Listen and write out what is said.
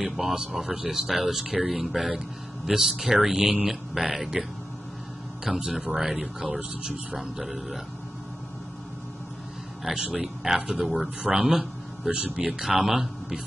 Boss offers a stylish carrying bag. This carrying bag comes in a variety of colors to choose from. Da, da, da, da. Actually, after the word from, there should be a comma.